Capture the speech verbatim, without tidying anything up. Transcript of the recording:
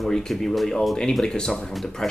Where you could be really old, anybody could suffer from depression.